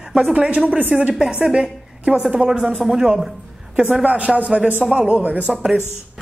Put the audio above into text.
Mas o cliente não precisa de perceber que você está valorizando sua mão de obra. Porque senão ele vai achar, você vai ver só valor, vai ver só preço.